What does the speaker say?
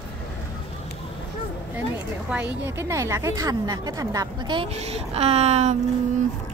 Đây mẹ quay cái này là cái thành nè, cái thành đập, cái.